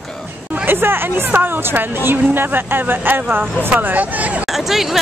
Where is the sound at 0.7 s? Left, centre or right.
Right.